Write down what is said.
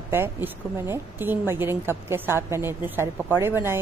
है। इसको मैंने 3 मेजरिंग कप के साथ मैंने इतने सारे पकौड़े बनाए।